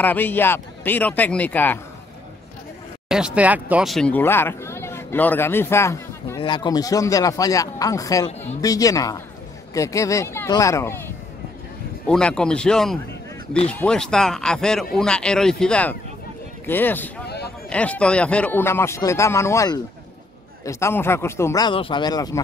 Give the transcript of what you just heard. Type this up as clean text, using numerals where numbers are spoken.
Maravilla pirotécnica. Este acto singular lo organiza la Comisión de la Falla Ángel Villena. Que quede claro. Una comisión dispuesta a hacer una heroicidad, que es esto de hacer una mascletà manual. Estamos acostumbrados a ver las